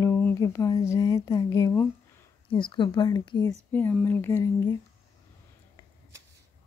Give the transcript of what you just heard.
लोगों के पास जाए ताकि वो इसको पढ़ के इस पर अमल करेंगे।